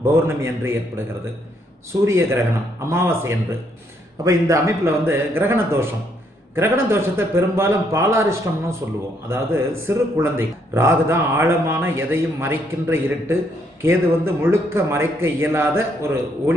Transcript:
பௌர்ணமி என்று ஏற்படுகிறது. சூரிய கிரகணம் அமாவாசை என்று. அப்போ இந்த அமைப்பில் வந்து கிரகண தோஷம். கிரகண தோஷத்தை பெரும்பாலும் பாலாரிஷ்டம்னு சொல்லுவோம். அதாவது சிறு குழந்தை. ராகு தான் ஆழமான எதையும் மறைக்கின்ற இருட்டு, கேது வந்து முழுக்க மறைக்க இயலாத ஒரு ஒளி.